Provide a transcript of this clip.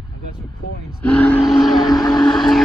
I got some coins.